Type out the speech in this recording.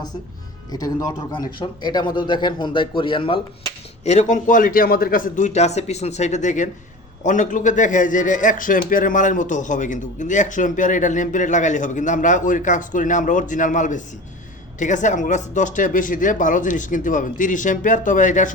আছে, এটা কিন্তু অটোর কানেকশন। এটার মধ্যেও দেখেন হুন্দাই কোরিয়ান মাল, এরকম কোয়ালিটি আমাদের কাছে দুইটা আছে। পিছন সাইডে দেখেন, অনেক লোকে দেখে যে এটা 100 এম্পিয়ারের মালের মতো হবে, কিন্তু 100 এম্পিয়ার এটা নেম প্লেট লাগাইলে হবে, কিন্তু আমরা ওই কাজ করি না, আমরা অরিজিনাল মাল বেশি, ঠিক আছে। আমার কাছে 10 টাকা বেশি দিয়ে ভালো জিনিস কিনতে পারবেন, 30 এম্পিয়ার। তবে এটা।